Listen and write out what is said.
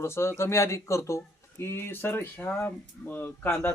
थोडंसं कमी अधिक करतो. की सर, ह्या कांदा.